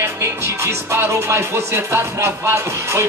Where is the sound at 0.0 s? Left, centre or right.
Right.